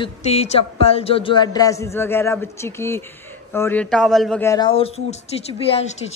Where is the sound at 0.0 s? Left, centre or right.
Centre.